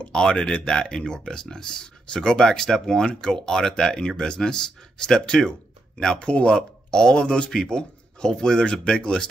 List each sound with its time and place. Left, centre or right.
0.0 s speech: left
3.1 s speech: left